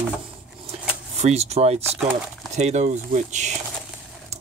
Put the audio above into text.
Freeze-dried scallop potatoes, which